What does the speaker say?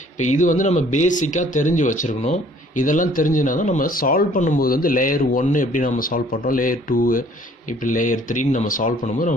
இப்போ இது வந்து நம்ம பேசிக்காக தெரிஞ்சு வச்சுருக்கணும். இதெல்லாம் தெரிஞ்சுனா தான் நம்ம சால்வ் பண்ணும்போது வந்து லேயர் 1 எப்படி நம்ம சால்வ் பண்ணுறோம், லேயர் 2 இப்படி லேயர் 3ன்னு நம்ம சால்வ் பண்ணும்போது.